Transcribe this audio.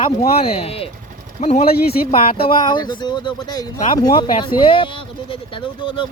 ามหัวเนี่ย มันหัวละ 20 บาท แต่ว่าเอาสามหัว 80